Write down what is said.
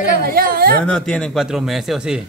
No, no tienen 4 meses, ¿o sí?